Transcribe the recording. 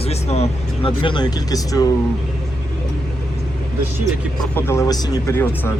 Звісно, надмірною кількістю дощів, які проходили в осінній період, це.